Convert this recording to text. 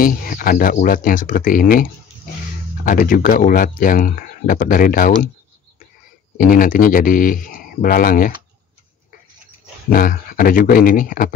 Ada ulat yang seperti ini, ada juga ulat yang dapat dari daun. Ini nantinya jadi belalang ya. Nah, ada juga ini nih, apa